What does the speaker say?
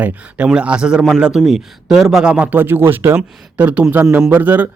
आहे. त्यामुळे असं जर म्हणला तुम्ही तर बघा, महत्त्वाची गोष्ट तर तुमचा नंबर जर